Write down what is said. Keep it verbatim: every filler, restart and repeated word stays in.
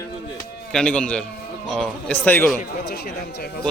কেরানীগঞ্জের। ও, স্থায়ী গরু। পঁচাশি দাম চাই।